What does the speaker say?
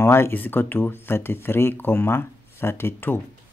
Y is equal to 33, 32.